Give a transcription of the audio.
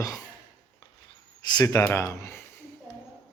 Sitaram.